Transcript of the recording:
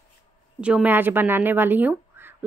जो मैं आज बनाने वाली हूँ।